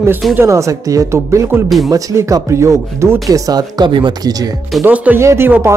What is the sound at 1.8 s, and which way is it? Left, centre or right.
Speech, right.